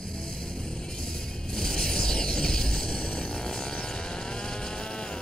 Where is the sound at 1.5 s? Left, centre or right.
Centre.